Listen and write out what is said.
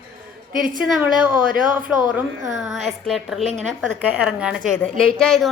തിരിച്ച് നമ്മൾ ഓരോ ഫ്ലോറും എസ്കലേറ്ററിൽ ഇങ്ങനെ പതുക്കെ ഇറങ്ങുകയാണ് ചെയ്തത്. ലേറ്റ് ആയതുകൊണ്ട്.